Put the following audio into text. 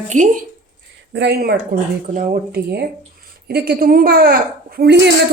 ಹಾಕಿ grind ಮಾಡಿಕೊಳ್ಬೇಕು ನಾವು ಒಟ್ಟಿಗೆ. ಇದಕ್ಕೆ ತುಂಬ ಹುಳಿಯೆಲ್ಲ.